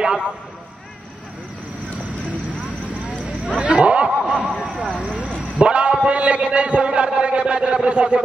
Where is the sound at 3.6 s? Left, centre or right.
Right.